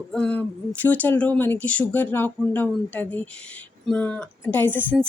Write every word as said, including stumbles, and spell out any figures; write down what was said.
ఫ్యూచర్లో మనకి షుగర్ రాకుండా ఉంటుంది. డైజెషన్.